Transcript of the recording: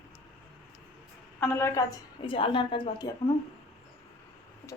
আনালার কাজ, এই যে আলনার কাজ বাকি এখনও। এটা।